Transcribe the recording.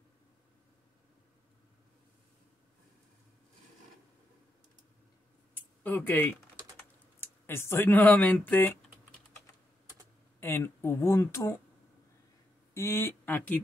Ok, estoy nuevamente en Ubuntu y aquí